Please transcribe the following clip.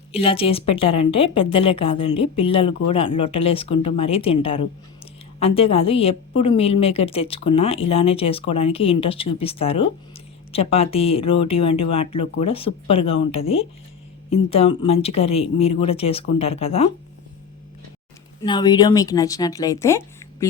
ఇలా చేసి పెట్టారంటే పెద్దలే కాదండి, పిల్లలు కూడా లొట్టలేసుకుంటూ మరీ తింటారు. అంతేకాదు, ఎప్పుడు మీల్ మేకర్ తెచ్చుకున్నా ఇలానే చేసుకోవడానికి ఇంట్రెస్ట్ చూపిస్తారు. చపాతీ, రోటీ వంటి వాటిలో కూడా సూపర్గా ఉంటుంది. ఇంత మంచి కర్రీ మీరు కూడా చేసుకుంటారు కదా. నా వీడియో మీకు నచ్చినట్లయితే.